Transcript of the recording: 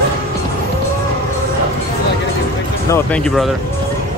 No, thank you, brother.